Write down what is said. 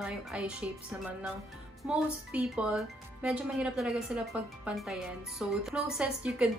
Yung eye shapes naman ng most people, medyo mahirap talaga sila pagpantayan. So, the closest you could